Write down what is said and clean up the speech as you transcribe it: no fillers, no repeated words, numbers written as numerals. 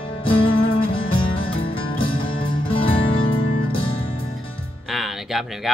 นะครับเห็นไหมคร